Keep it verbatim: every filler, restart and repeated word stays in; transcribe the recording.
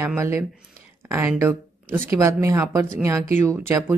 M L A. And उसके बाद में यहाँ पर यहाँ की जो जयपुर।